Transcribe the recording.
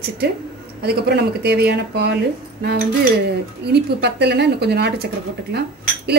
வச்சுட்டு அதுக்கப்புறம் நமக்கு தேவையான பால், நான் வந்து இனிப்பு பத்தலைன்னா இன்னும் கொஞ்சம் நாட்டு சக்கரை போட்டுக்கலாம், இல்லை.